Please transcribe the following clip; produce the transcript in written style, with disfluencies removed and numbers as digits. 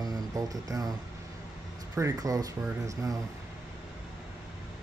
And then bolt it down. It's pretty close where it is now.